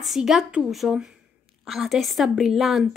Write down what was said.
Gattuso ha la testa brillante.